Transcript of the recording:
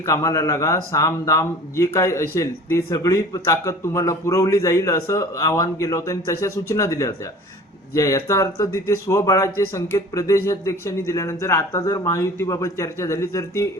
कामाला लागा, साम दाम जे काय असेल ते सगळी ताकद तुम्हाला पुरवली जाईल असं आवाहन केलं होतं आणि तशा सूचना दिल्या होत्या. याचा अर्थ तिथे स्वबळाचे संकेत प्रदेशाध्यक्षांनी दिल्यानंतर आता जर महायुतीबाबत चर्चा झाली तर ती